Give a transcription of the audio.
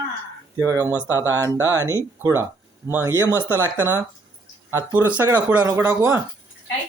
ते बघा, मस्त आता अंडा आणि खुडा. मग हे मस्त लागतं ना. आज पुरं सगळा खुडा नको टाकू हा. काय?